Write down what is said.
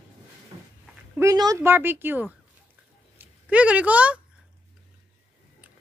Binot barbecue. Kuya, ko?